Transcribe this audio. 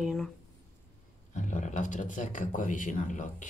Allora, l'altra zecca qua vicino all'occhio.